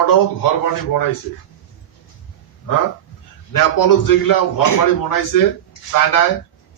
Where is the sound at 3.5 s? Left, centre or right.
Left.